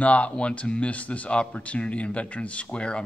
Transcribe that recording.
Not want to miss this opportunity in Veterans Square on